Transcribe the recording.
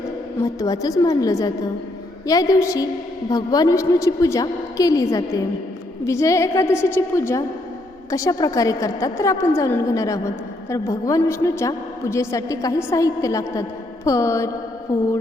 महत्त्वाचंच मानलं जातं. या दिवशी भगवान विष्णूची पूजा केली जाते. विजया एकादशीची पूजा कशा प्रकारे करतात तर आपण जाणून घेणार आहोत. तर भगवान विष्णूच्या पूजेसाठी काही साहित्य लागतात. फल, फूल.